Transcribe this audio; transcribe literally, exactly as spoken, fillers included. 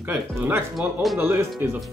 Okay, so the next one on the list is a